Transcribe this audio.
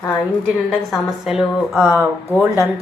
ఇంటి నిండా సమస్యలు, గోల్డ్ అంతా.